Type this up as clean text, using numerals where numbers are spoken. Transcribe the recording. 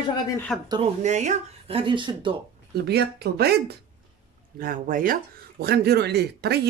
غادي نحضرو هنايا، غادي نشدو البيض البيض ها هوايا، وغنديرو عليه طري.